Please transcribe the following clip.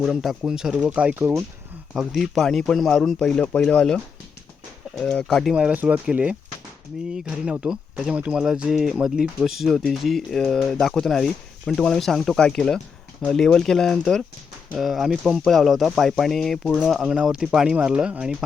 मुरम टाकून सर्व काय करून अगदी पाणी पण मारून पहिलंवालं काठी मारायला सुरुवात केली आहे. मी घरी नव्हतो, त्याच्यामुळे तुम्हाला जे मधली प्रोसेस होती जी दाखवता नाही आली, पण तुम्हाला मी सांगतो काय केलं. लेवल केल्यानंतर आम्ही पंप लावला होता, पाईपाने पूर्ण अंगणावरती पाणी मारलं आणि.